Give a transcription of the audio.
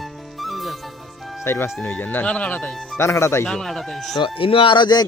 4-5 দিন অই যার না? ধান কাটাত আইছি। ধান কাটাত আইছো? ধান কাটাত আইছি। তো ইনো আরো যে।